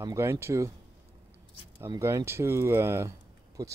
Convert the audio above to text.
I'm going to put